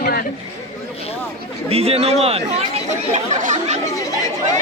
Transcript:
DJ Noman.